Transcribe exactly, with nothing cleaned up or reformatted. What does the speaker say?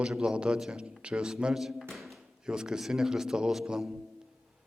Божій благодаті через смерть і воскресіння Христа Господа.